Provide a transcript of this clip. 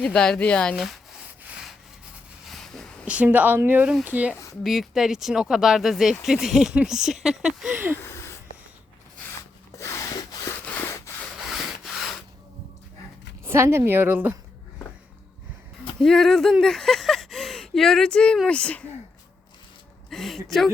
Giderdi yani. Şimdi anlıyorum ki büyükler için o kadar da zevkli değilmiş. Sen de mi yoruldun? Yoruldun değil mi? Yorucuymuş. Çok.